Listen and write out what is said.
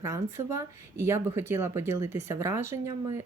Францева, і я би хотіла поділитися враженнями.